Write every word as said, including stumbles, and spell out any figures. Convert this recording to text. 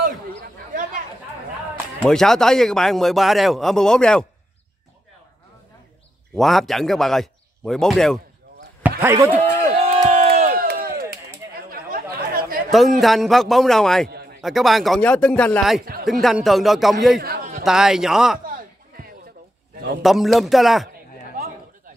mười sáu tới với các bạn, mười ba đều, ở mười bốn đều. Quá hấp dẫn các bạn ơi. mười bốn đều. Hay quá. Tấn Thanh phát bóng ra ngoài. À, các bạn còn nhớ Tấn Thanh là ai? Tấn Thanh thường đôi công với Tài nhỏ tùm lum ta la.